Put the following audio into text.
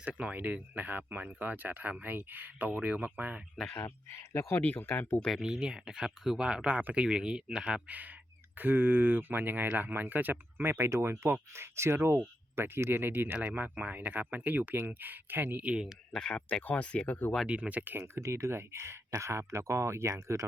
สักหน่อยหนึ่งนะครับ มันก็จะทำให้โตเร็วมากๆนะครับ แล้วข้อดีของการปลูกแบบนี้เนี่ยนะครับ คือว่ารากมันก็อยู่อย่างนี้นะครับ คือมันยังไงล่ะ มันก็จะไม่ไปโดนพวกเชื้อโรคแบคทีเรียในดินอะไรมากมายนะครับ มันก็อยู่เพียงแค่นี้เองนะครับ แต่ข้อเสียก็คือว่าดินมันจะแข็งขึ้นเรื่อยๆนะครับ แล้วก็อีกอย่างคือเรา